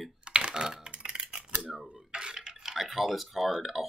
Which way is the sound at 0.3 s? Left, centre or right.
Right.